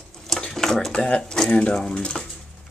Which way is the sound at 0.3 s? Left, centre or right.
Centre.